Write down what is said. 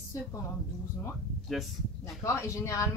Ce pendant 12 mois. Yes. D'accord. Et généralement,